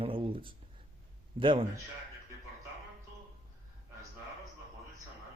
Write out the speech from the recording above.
На вулицю? Де вони? Начальник департаменту зараз знаходиться на